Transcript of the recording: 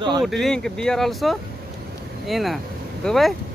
To drink beer also in Dubai.